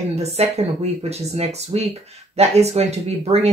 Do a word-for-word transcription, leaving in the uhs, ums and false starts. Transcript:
In the second week, which is next week, that is going to be bringing